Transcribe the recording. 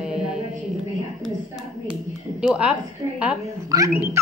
Do up, up.